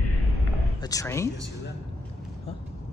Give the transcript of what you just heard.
A train? You see that? Huh?